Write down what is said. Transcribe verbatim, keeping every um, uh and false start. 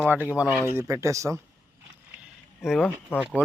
వాటికి మనం ఇది పెట్టేస్తాం. ఇదిగో మన కోళ్ళు.